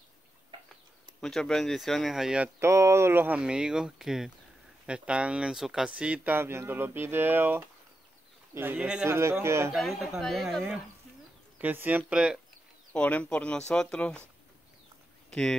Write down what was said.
Muchas bendiciones ahí a todos los amigos que están en su casita viendo los videos. Y decirles que siempre oren por nosotros, que